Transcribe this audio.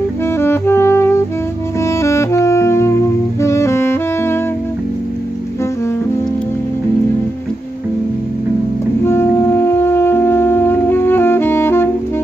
(no speech)